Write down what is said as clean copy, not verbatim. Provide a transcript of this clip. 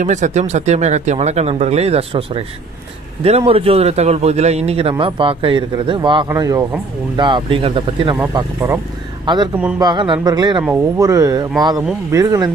சத்தியமே சத்தியம், சத்தியமே சத்தியம். வணக்கம் நண்பர்களே, இது அஸ்ட்ரோ சுரேஷ். தினமொரு ஜோதிட தகவல் பகுதியில் இன்றைக்கி நம்ம பார்க்க இருக்கிறது வாகன யோகம் உண்டா அப்படிங்கிறத பற்றி நம்ம பார்க்க போகிறோம். அதற்கு முன்பாக நண்பர்களே, நம்ம ஒவ்வொரு மாதமும் பிருகுநந்தி